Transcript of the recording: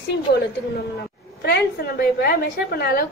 Mixing Pavul எடுத்துக்கணும். Friends, நம்ம இப்போ மெஷர் பண்ண அளவுக்கு.